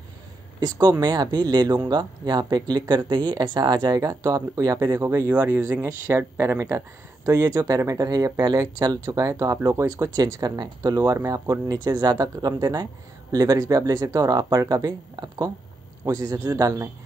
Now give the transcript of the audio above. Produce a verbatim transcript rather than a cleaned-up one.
इसको मैं अभी ले लूँगा। यहाँ पे क्लिक करते ही ऐसा आ जाएगा। तो आप यहाँ पे देखोगे you are using a shared parameter. तो ये जो पैरामीटर है ये पहले चल चुका है, तो आप लोगों को इसको चेंज करना है। तो लोअर में आपको नीचे ज़्यादा कम देना है, लेवरेज भी आप ले सकते हो और अपर का भी आपको उस हिसाब से डालना है।